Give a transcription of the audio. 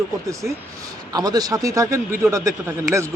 করতেছি। আমাদের সাথেই থাকেন, ভিডিওটা দেখতে থাকেন। Let's go.